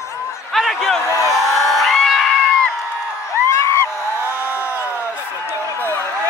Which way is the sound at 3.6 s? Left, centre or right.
Left.